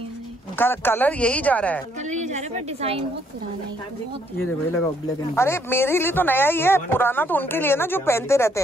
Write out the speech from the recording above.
Colour यही जा रहा है। कलर ये जा रहा है पर डिजाइन बहुत पुराना है, बहुत। ये देखो, ये लगाओ ब्लैक एंड। अरे मेरे लिए तो नया ही है, पुराना तो उनके लिए ना जो पहनते रहते हैं।